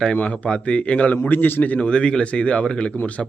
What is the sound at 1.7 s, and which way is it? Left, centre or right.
A man's voice, left.